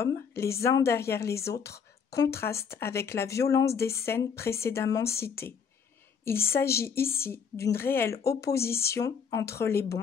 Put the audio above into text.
Les uns derrière les autres contraste avec la violence des scènes précédemment citées. Il s'agit ici d'une réelle opposition entre les bons.